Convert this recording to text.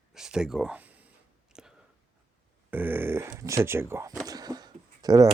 Z tego trzeciego. Teraz.